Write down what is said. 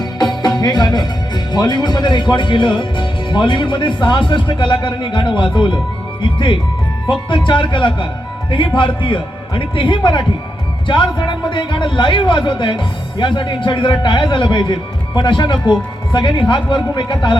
हे गाणं हॉलिवूडमध्ये रेकॉर्ड केलं. हॉलिवूडमध्ये 66 कलाकारांनी गाणं वाजवलं. इथे फक्त चार कलाकार, तेही भारतीय आणि तेही मराठी. चार जणांमध्ये हे गाणं लाईव्ह वाजवत आहेत. यासाठी यांच्यासाठी जरा टाळ्या झाल्या पाहिजेत. पण अशा नको, सगळ्यांनी हात वर करून एका ताला.